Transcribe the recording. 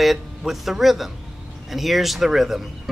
It with the rhythm. And here's the rhythm.